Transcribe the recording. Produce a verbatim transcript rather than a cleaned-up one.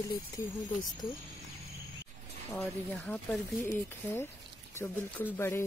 लेती हूँ दोस्तों। और यहाँ पर भी एक है जो बिल्कुल बड़े।